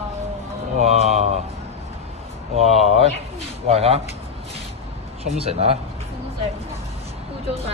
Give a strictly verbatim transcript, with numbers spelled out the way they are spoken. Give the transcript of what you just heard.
哇！哇！喂嚇，沖繩啊！沖繩污糟晒。